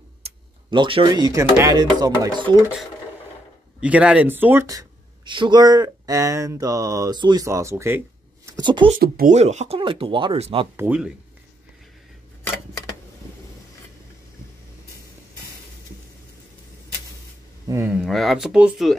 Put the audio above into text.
Luxury, you can add in some like salt. You can add in salt, sugar, and soy sauce, okay? It's supposed to boil. How come like the water is not boiling? I'm supposed to